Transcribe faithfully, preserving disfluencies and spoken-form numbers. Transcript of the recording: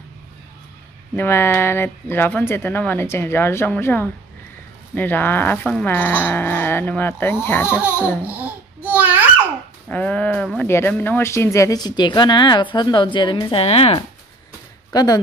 Nhưng mà rõ phân chia tụi nó mà nó chẳng rõ rong rõ. Nó rõ á phân mà nó mà tới chả chắc rồi. Ờ, mới để đó mình nó xin gì thì chị chỉ có nè, thân đầu gì thì mình xài nè. Có đầu.